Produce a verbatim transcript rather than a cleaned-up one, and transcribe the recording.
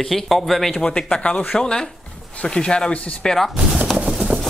Aqui. Obviamente eu vou ter que tacar no chão, né? Isso aqui já era o se esperar.